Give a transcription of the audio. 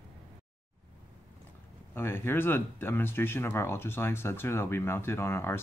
Okay, here's a demonstration of our ultrasonic sensor that will be mounted on our